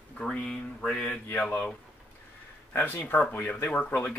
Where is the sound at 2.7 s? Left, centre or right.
Left.